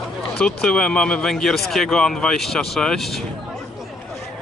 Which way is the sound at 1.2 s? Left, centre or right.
Centre.